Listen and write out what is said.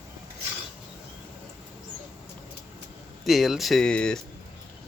তেল শেষ।